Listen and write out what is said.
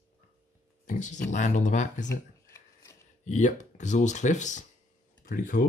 I think it's just a land on the back, is it? Yep, Kazuul's Cliffs. Pretty cool.